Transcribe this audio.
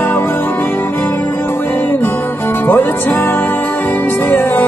I will be nearer the wind, for the times they are.